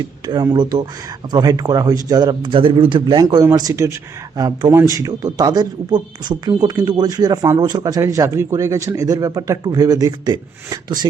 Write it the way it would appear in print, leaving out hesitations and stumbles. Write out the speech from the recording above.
মূলত প্রোভাইড করা হয়েছে, যাদের বিরুদ্ধে ব্ল্যাঙ্ক ওএমআর সিটের প্রমাণ ছিল, তো তাদের উপর সুপ্রিম কোর্ট কিন্তু বলেছিল যারা 5 বছর কাছাকাছি চাকরি করে গেছেন এদের ব্যাপারটা একটু ভেবে দেখতে। তো সে